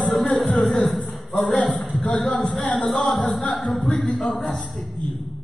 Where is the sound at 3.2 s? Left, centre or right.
Centre.